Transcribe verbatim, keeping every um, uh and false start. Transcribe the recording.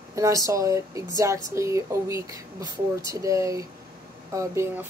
And I saw it exactly a week before today, uh, being a